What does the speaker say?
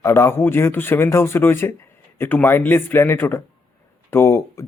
আর রাহু যেহেতু সেভেন্থ হাউসে রয়েছে, একটু মাইন্ডলেস প্ল্যানেট ওটা, তো।